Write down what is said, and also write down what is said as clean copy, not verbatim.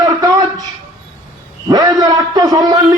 কাজ, মেয়েদের আত্মসম্মান।